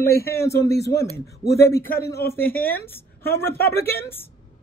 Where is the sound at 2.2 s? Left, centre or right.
Centre.